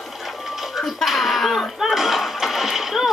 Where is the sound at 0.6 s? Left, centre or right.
Centre.